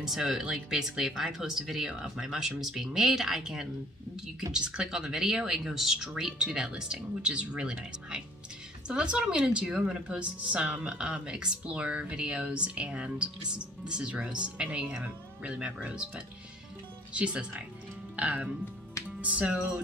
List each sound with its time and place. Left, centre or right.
0.0 s speech: centre; by 18.5 s right
19.0 s music: right